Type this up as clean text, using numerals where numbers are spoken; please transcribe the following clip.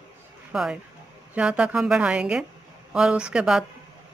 5 यहाँ तक हम बढ़ाएंगे और उसके बाद।